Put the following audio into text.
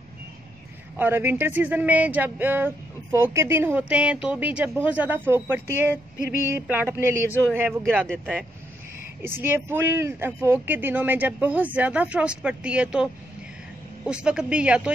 और winter season में जब फोग के दिन होते हैं तो भी जब बहुत ज़्यादा फोग पड़ती है फिर भी प्लांट अपने लीव्स जो है वो गिरा देता है। इसलिए फुल फोग के दिनों में जब बहुत ज़्यादा फ्रॉस्ट पड़ती है तो उस वक्त भी या तो